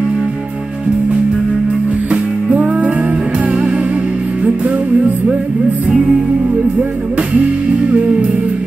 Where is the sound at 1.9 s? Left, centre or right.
Right.